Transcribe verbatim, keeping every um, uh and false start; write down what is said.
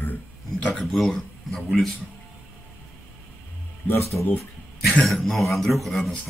Ну, так и было, на улице. На остановке. Ну, Андрюха, да, на